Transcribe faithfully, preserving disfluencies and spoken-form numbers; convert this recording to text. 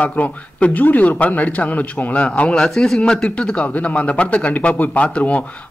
பார்க்குறோம். இப்போ ஜூலி ஒரு படம் நடிச்சாங்கன்னு வச்சுக்கோங்களேன், அவங்கள அசிங்க அசிங்கமாக திட்டுறதுக்காவது நம்ம அந்த படத்தை கண்டிப்பாக போய் பார்த்துருவோம்.